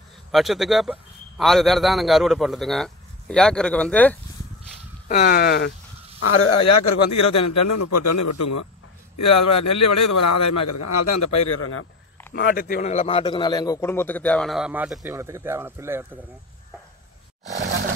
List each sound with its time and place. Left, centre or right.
0.3 s a man's voice: centre
5.0 s speech: left
6.1 s speech: left
6.7 s a man's voice: left
9.7 s a man's voice: left
12.4 s a man's voice: left; by 16.1 s centre